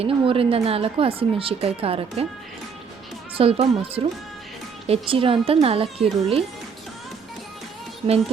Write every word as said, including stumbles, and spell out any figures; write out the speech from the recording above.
ಮೂರಿಂದ ನಾಲ್ಕು ಹಸಿಮೆಣ್ಸಿಕಾಯಿ ಖಾರಕ್ಕೆ, ಸ್ವಲ್ಪ ಮೊಸರು, ಹೆಚ್ಚಿರೋಂಥ ನಾಲ್ಕು ಈರುಳ್ಳಿ, ಮೆಂತ್ಯ.